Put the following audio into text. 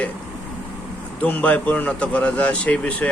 দুম্বায় পরিণত করা যায় সেই বিষয়ে।